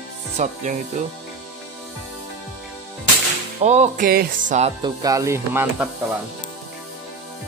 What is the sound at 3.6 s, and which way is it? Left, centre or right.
Speech, centre.